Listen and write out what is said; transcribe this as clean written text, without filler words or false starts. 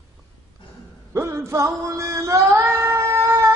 ذو الفضل لا.